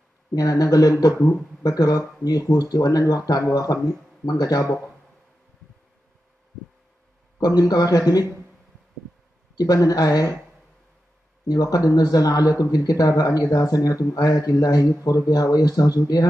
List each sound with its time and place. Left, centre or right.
0.3 s speech: left
7.3 s speech: left
9.6 s speech: left
11.4 s speech: left